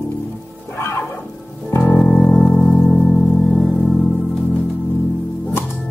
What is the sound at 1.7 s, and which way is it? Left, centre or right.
Music, left.